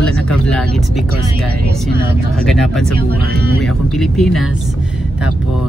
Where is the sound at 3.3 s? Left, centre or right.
Right.